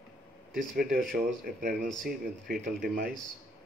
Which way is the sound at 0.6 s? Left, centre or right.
Right.